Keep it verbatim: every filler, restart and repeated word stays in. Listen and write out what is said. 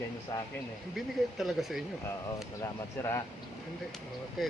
Niyo sa akin eh. Binigay talaga sa inyo. Oo, salamat sir ha. Hindi. Okay.